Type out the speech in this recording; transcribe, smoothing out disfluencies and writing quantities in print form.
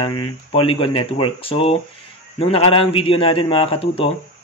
Polygon Network. So, nung nakaraang video natin, mga katuto,